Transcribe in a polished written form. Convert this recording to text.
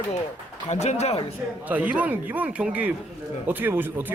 관전자 하겠습니다. 자, 이번 경기 어떻게